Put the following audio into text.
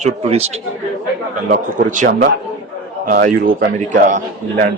প্রচুর টুরিস্ট লক্ষ্য করেছি আমরা, ইউরোপ, আমেরিকা, ইংল্যান্ড।